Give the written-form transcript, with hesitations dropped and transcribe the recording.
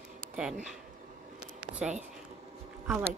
Then say I like.